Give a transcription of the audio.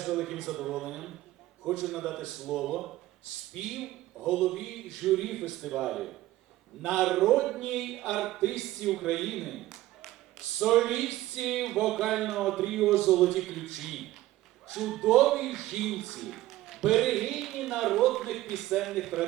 З великим задоволенням хочу надати слово співголові журі фестивалю, народній артистці України, солістці вокального тріо «Золоті ключі», чудовій жінці, берегині народних пісенних традицій.